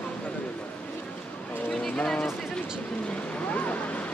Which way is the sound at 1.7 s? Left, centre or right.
Centre.